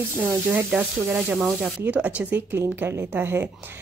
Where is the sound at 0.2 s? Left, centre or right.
Right.